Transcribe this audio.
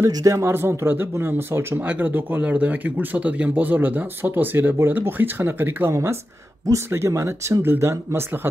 Juda ham arzon turadi. Buni misol uchun agro do'konlardan yoki gul sotadigan bozorlardan sotib olsanglar bo'ladi. Bu hech qanaqa reklama emas. Bu sizlarga meni chin dildan maslahat.